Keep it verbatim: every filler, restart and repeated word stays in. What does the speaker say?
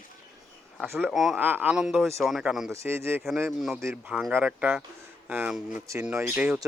আসলে আনন্দ হয়েছে, অনেক আনন্দ হয়েছে। এই যে এখানে নদীর ভাঙ্গার একটা চিহ্ন, এটাই হচ্ছে।